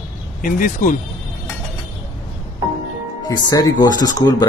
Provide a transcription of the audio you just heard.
Hindi school. He said he goes to school, but